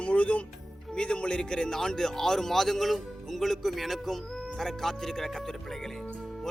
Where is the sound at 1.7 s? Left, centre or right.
Centre.